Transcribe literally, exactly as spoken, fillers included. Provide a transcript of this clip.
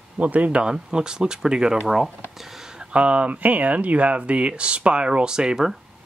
what they've done. Looks, looks pretty good overall. Um, and you have the Spiral Saber.